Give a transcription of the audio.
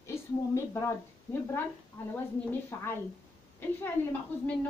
اسمه مبرد، مبرد على وزن مفعل. الفعل اللي مأخوذ منه.